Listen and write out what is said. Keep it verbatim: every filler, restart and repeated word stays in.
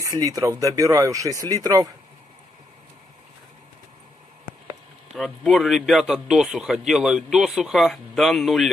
Литров. Добираю шесть литров. Отбор, ребята, досуха. Делаю досуха до нуля.